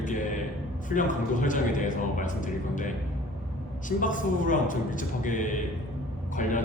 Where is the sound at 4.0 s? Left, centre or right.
Left.